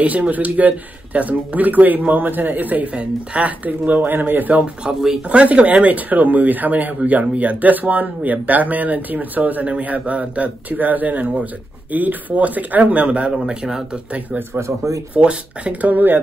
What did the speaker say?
Was really good. It has some really great moments in it. It's a fantastic little animated film. Probably, I'm trying to think of animated turtle movies. How many have we gotten? We got this one, we have Batman and Team Turtles, and then we have the 2000 and what was it? 8, 4, 6. I don't remember that one that came out. The technically the first one movie. Fourth, I think, turtle movie.